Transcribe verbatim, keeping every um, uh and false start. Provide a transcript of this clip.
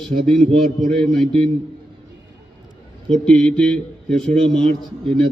স্বাধীন হওয়ার পরে নাইনটিন ফোরটি এইটে তেসরা মার্চ এই।